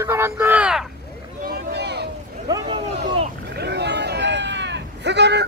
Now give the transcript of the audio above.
실망한다! 세간을.